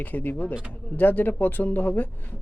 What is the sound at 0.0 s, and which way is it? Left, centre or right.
Speech, left.